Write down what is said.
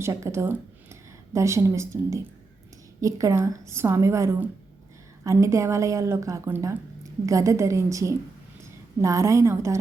చెక్కతో దర్శనమిస్తుంది. ఇక్కడ స్వామివారు అన్ని దేవాలయాల్లో కాకుండా గద ధరించి నారాయణ అవతారం.